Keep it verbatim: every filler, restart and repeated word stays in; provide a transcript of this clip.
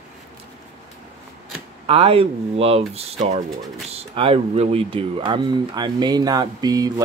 I love Star Wars. I really do. I'm I may not be